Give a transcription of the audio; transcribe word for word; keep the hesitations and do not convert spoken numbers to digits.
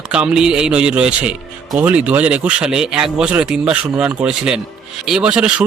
কাম্বলির এই নজির রয়েছে। কোহলি দু হাজার একুশ সালে এক বছরে তিনবার শূন্য রান করেছিলেন। এই বছরের শুরু।